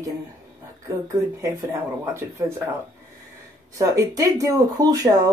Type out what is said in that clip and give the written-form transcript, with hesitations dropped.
A good half an hour to watch it fizz out. So it did do a cool show.